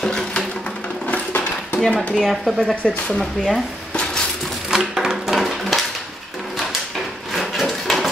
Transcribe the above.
Για μακριά αυτό, πέταξε έτσι το μακριά.